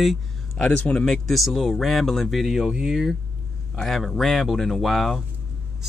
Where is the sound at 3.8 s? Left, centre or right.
Centre.